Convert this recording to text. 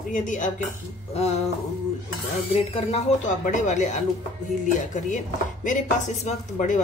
यदि आपके ग्रेट करना हो तो आप बड़े वाले आलू ही लिया करिए। मेरे पास इस वक्त बड़े